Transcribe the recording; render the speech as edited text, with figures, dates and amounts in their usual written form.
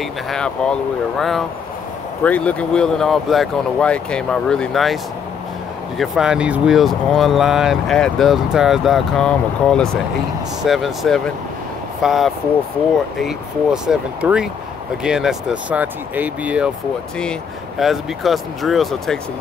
8.5 all the way around. Great looking wheel in all black on the white, came out really nice. You can find these wheels online at dubsandtires.com or call us at 877-544-8473. Again, that's the Asanti ABL 14. Has to be custom drilled, so it takes a